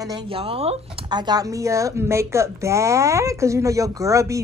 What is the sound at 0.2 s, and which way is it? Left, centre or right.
Speech, centre.